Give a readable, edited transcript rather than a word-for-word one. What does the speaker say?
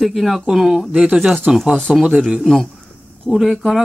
的なこのデートジャストのファーストモデルのこれから。